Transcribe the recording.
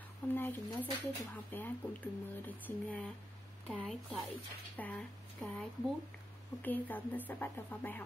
Hôm nay chúng ta sẽ tiếp tục học về hai cụm từ mới, đó chính là cái tẩy và cái bút. Ok, giờ chúng ta sẽ bắt đầu vào bài học.